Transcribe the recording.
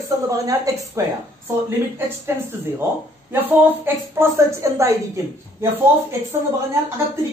എന്ന് പറഞ്ഞാൽ x square. So limit h tends to 0, f of x plus h എന്തായിരിക്കും? F of X എന്ന് പറഞ്ഞാൽ അകത്തിരിക്കുന്ന.